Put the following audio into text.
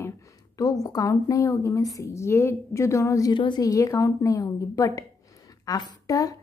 तो वो काउंट नहीं होगी। मीन्स ये जो दोनों ज़ीरोज़ है ये काउंट नहीं होगी, बट आफ्टर।